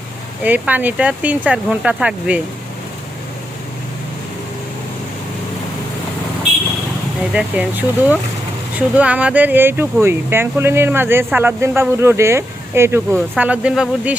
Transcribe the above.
এই পানিটা 3-4 ঘন্টা থাকবে। এই দেখেন, শুধু শুধু আমাদের এইটুকুই ব্যাংক কলোনির মাঝে সালাউদ্দিন বাবুর রোডে এইটুকু, সালাউদ্দিন বাবুর।